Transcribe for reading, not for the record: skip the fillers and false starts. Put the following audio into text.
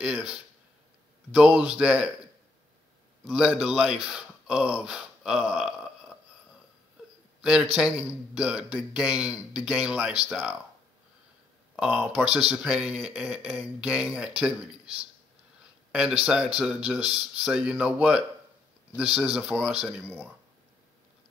If those that led the life of entertaining the gang lifestyle, participating in gang activities, and decide to just say, you know what, this isn't for us anymore.